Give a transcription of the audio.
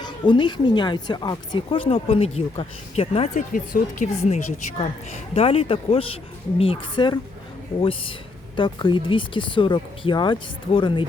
У них міняються акції кожного понеділка, 15% знижечка. Далі також міксер, ось такий 245, створений.